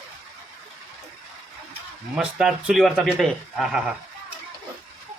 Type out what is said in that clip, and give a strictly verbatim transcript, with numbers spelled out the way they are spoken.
मस्त आज चुलीवरचा बेत आहे. हा हा हा.